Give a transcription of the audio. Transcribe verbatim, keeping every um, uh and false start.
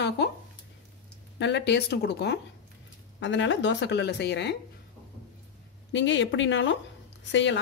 ஆகும், நல்ல டேஸ்ட்டும் கொடுக்கும். அதனால் தோசைக்கல்லில் செய்கிறேன். நீங்கள் எப்படினாலும் செய்யலாம்.